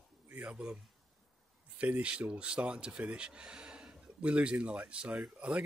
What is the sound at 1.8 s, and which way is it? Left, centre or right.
Speech, right.